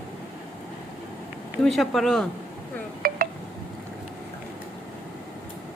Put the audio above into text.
তুমি সব পারো? হ্যাঁ।